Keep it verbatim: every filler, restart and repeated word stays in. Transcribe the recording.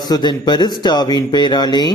சுதன் பரிஸ்டாவின் பெயராலே.